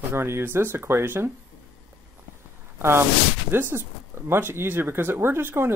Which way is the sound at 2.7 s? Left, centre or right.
Right.